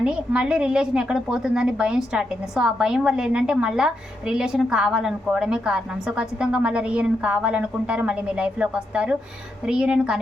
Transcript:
మళ్ళీ రిలేషన్ ఎక్కడ పోతుందని భయం స్టార్ట్ అయింది. సో ఆ భయం వల్ల ఏంటంటే మళ్ళీ రిలేషన్ కావాలనుకోవడమే కారణం. సో ఖచ్చితంగా మళ్ళీ రీయూనియన్ కావాలనుకుంటారు, మళ్ళీ మీ లైఫ్లోకి వస్తారు. రీయూనియన్.